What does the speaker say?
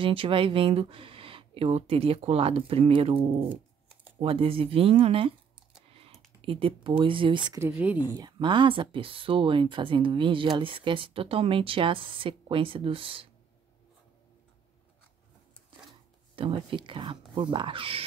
Gente vai vendo, eu teria colado primeiro o adesivinho, né? E depois eu escreveria. Mas a pessoa, em fazendo o vídeo, ela esquece totalmente a sequência dos... Então, vai ficar por baixo.